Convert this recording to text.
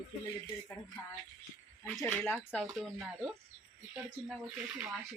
పిల్లలు ఇద్దరు ఇక్కడ మంచిగా రిలాక్స్ అవుతూ ఉన్నారు. ఇక్కడ చిన్నగా వచ్చేసి వాష్.